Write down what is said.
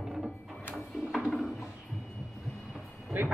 Take.